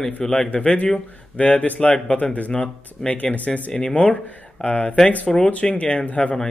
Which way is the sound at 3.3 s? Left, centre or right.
Left.